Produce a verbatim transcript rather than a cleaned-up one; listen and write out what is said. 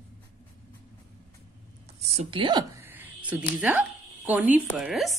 So clear? So these are coniferous.